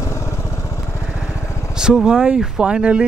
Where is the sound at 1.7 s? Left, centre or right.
Centre.